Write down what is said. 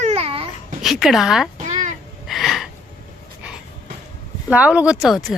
ఇక్కడ లోపల కూర్చోవచ్చు.